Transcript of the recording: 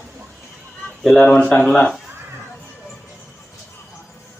எல்லாரும் வந்துட்டாங்களா?